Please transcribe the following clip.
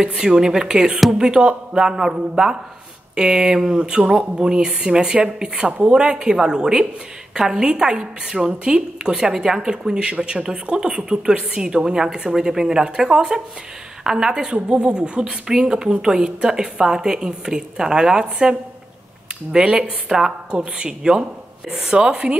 Confezioni, perché subito vanno a ruba e sono buonissime sia il sapore che i valori. Carlita YT, così avete anche il 15% di sconto su tutto il sito, quindi anche se volete prendere altre cose andate su www.foodspring.it e fate in fretta, ragazze, ve le straconsiglio. Adesso finisco.